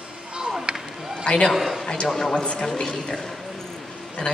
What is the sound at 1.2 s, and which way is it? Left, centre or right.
Speech, left.